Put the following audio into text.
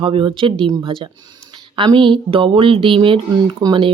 হবে হচ্ছে ডিম ভাজা। আমি ডবল ডিমের মানে।